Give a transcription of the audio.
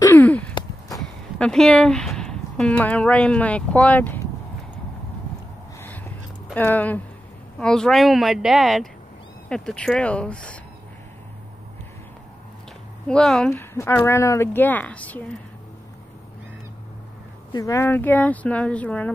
I'm here. I'm riding my quad. I was riding with my dad at the trails. Well, I ran out of gas here. Just ran out of gas, now I just ran out.